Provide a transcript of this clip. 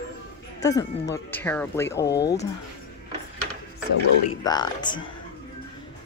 Doesn't look terribly old, so we'll leave that.